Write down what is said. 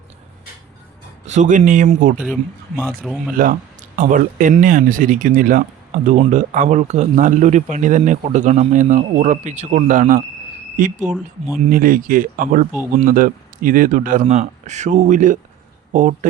സുകന്യയും കൂട്ടരും. മാത്രവുമല്ല, അവൾ എന്നെ അനുസരിക്കുന്നില്ല, അതുകൊണ്ട് അവൾക്ക് നല്ലൊരു പണി തന്നെ കൊടുക്കണമെന്ന് ഉറപ്പിച്ചുകൊണ്ടാണ് ഇപ്പോൾ മുന്നിലേക്ക് അവൾ പോകുന്നത്. ഇതേ തുടർന്ന് ഷൂവിൽ ഓട്ട.